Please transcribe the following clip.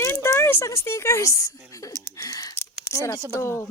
Dars, ang Snickers. Sarap to.